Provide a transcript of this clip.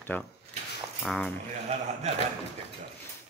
Up. Yeah, that had to be picked up.